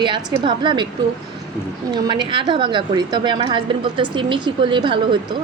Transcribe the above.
আজকে ভাবলাম একটু মানে আধা ভাঙা করি, তবে আমার হাজবেন্ড বলতেছে মিহি করলেই ভালো হতো।